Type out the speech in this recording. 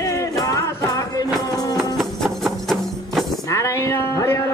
Narayan.